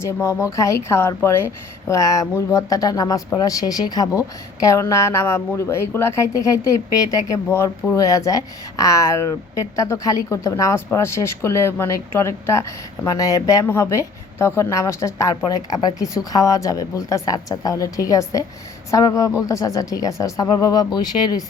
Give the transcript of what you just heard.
যে মোমো খাই, খাওয়ার পরে মুড়ি ভর্তাটা নামাজ পড়া শেষে খাবো, কেননা মুড়ি এগুলা খাইতে খাইতে পেট একে ভরপুর হয়ে যায়, আর পেটটা তো খালি করতে হবে। নামাজ পড়া শেষ করলে মানে একটু অনেকটা মানে ব্যায়াম হবে, তখন নামাজটা তারপরে আবার কিছু খাওয়া যাবে। বলতেছে আচ্ছা তাহলে ঠিক আছে। সাবার বাবা বলতেছে আচ্ছা ঠিক আছে। আর সাবার বাবা বসেই রয়েছে।